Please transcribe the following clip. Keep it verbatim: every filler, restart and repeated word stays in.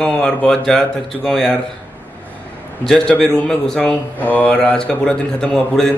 और बहुत ज़्यादा थक चुका हूँ यार। जस्ट अभी रूम में घुसा हूँ और आज का पूरा दिन ख़त्म हुआ, पूरे दिन।